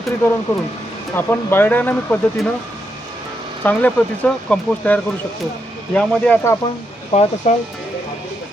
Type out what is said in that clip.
एकत्रीकरण करून आपण बायोडायनामिक पद्धतीनं चांगल्या प्रतीचं कंपोस्ट तयार करू शकतो. यामध्ये आता आपण पाहत असाल.